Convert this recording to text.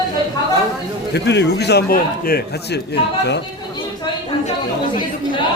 대표님 여기서 한번 예 같이 예 자. 대표님 저희 단상으로 모시겠습니다.